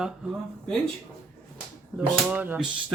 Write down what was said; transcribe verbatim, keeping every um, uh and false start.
No, pięć? Dużo. Już.